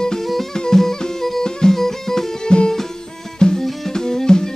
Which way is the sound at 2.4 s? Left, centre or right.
Left.